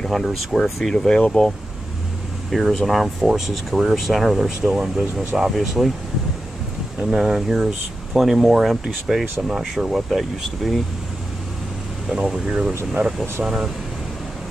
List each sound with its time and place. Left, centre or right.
0.0 s speech: centre
2.5 s speech: centre
4.6 s speech: centre
5.5 s speech: centre
7.0 s speech: centre
12.1 s speech: centre